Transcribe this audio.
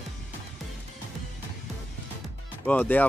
Bom, eu dei a